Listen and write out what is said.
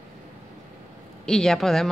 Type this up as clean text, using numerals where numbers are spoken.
Y ya podemos.